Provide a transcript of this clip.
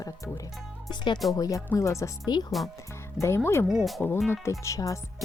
Температурі. Після того, як мило застигло, даємо йому охолонути час.